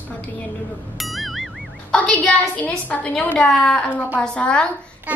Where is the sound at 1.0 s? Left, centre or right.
Centre.